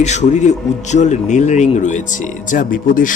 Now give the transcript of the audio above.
এর শরীরে উজ্জ্বল নীল রিং রয়েছে, যা বিপদের।